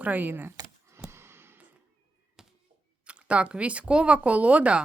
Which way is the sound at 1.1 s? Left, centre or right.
Right.